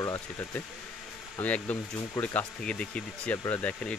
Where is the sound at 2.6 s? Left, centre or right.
Left.